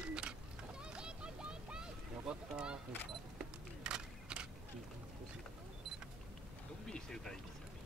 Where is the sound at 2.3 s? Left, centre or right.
Right.